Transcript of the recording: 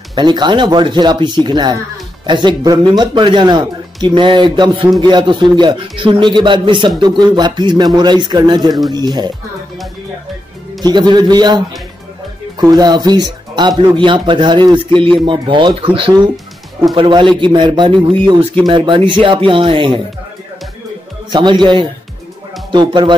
मैंने कहा ना वर्ड थेरापी सीखना है, ऐसे भ्रम में मत पड़ जाना कि मैं एकदम सुन गया तो सुन गया। सुनने के बाद में शब्दों को वापिस मेमोराइज करना जरूरी है। ठीक है फिरोज भैया, खुदा हाफिज। आप लोग यहाँ पधारे उसके लिए मैं बहुत खुश हूँ। ऊपर वाले की मेहरबानी हुई है, उसकी मेहरबानी से आप यहाँ आए हैं, समझ गए? तो ऊपर वाले।